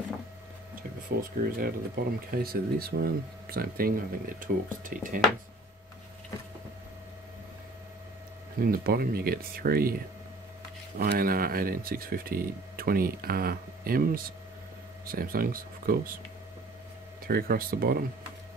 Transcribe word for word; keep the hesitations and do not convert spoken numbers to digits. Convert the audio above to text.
Take the four screws out of the bottom case of this one. Same thing, I think they're Torx T tens. And in the bottom you get three I N R eighteen six fifty twenty R M's, Samsungs of course. Three across the bottom.